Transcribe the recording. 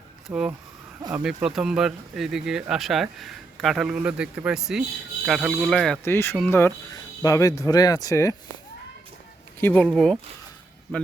তো আমি প্রথমবার এইদিকে আসায় কাঁঠালগুলো দেখতে পাইছি। কাঁঠালগুলো এতই সুন্দরভাবে ধরে আছে, কি বলবো। মানে।